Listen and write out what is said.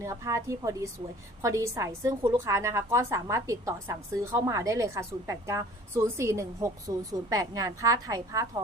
เนื้อผ้าที่พอดีสวย พอดีใส่ซึ่งคุณลูกค้านะคะ ก็สามารถติดต่อสั่งซื้อเข้ามาได้เลยค่ะ 089 041 6008 งานผ้าไทยผ้าทอ